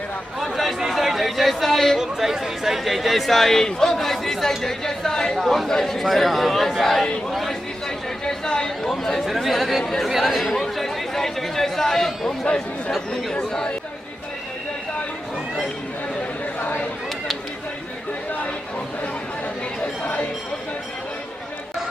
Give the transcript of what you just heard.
Om Sai Shri Sai Jai Jai Sai. Om Sai Shri Sai Jai Jai Sai. Om Sai Shri Sai Jai Jai Sai. Om Sai Shri Sai Jai Jai Sai. Om Sai Shri Sai Jai Jai Sai. Om Sai Shri Sai Jai Jai Sai. Om Sai Shri Sai Jai Jai Sai. Om Sai Shri Sai Jai Jai Sai. Om Sai Shri Sai Jai Jai Sai. Om Sai Shri Sai Jai Jai Sai. Om Sai Shri Sai Jai Jai Sai.